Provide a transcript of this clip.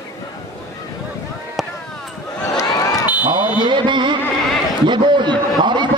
और ये भी ये गोल और इस।